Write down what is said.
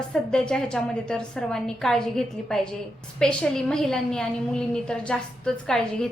सध्याच्या ह्याच्यामध्ये तर सर्वांनी काळजी घेतली पाहिजे, स्पेशली महिलांनी आणि मुलींनी तर जास्तच काळजी घेतली.